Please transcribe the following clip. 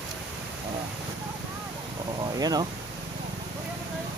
Oh, ayan oh.